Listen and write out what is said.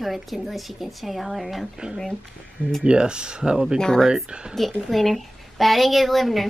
Tour with Kendall, she can show y'all around her room. Yes, that would be great. Getting cleaner. But I didn't get the living room.